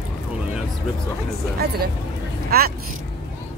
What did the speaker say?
Hold on, it has ribs on. That's okay. Ah.